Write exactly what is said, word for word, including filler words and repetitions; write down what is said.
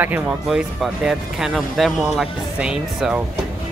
Black and white boys, but they're kind of they're more like the same. So.